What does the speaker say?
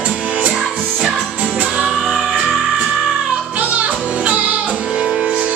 Just shut up!